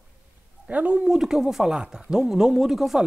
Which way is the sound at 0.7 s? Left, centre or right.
Right.